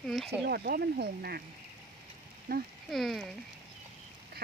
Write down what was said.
สิรอดบ่ มันโหงน้ำเนาะ